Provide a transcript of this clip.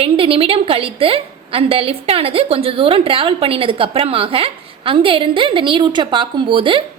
2 நிமிடம் கழித்து அந்த லிஃப்டானது கொஞ்சம் தூரம் டிராவல் பண்ணினதுக்கு அப்புறமாக அங்கே இருந்து அந்த நீரூற்றை பார்க்கும்போது.